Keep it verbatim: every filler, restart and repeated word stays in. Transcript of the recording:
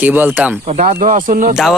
কি বলতাম? দোয়া সুন্নত। দাওয়াত।